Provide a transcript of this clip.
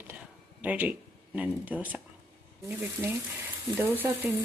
Ready ನನ್ನ ದೋಸೆ. ಬಿಟ್ನಿ ದೋಸೆ ತಿಂದು.